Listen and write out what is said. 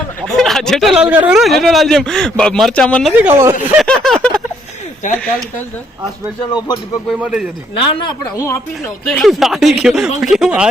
આ જેઠાલાલ કરો ને, જેઠાલાલ જેમ મરચા મન નથી ખાવા. ચાલ ચાલ ચાલ ચાલ. આ સ્પેશિયલ ઓફર દીપકભાઈ માટે જ હતી. ના ના, પણ હું આપીશ ને તો. હારી ગયો કેમ?